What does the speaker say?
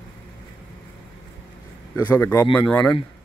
This is how the government running.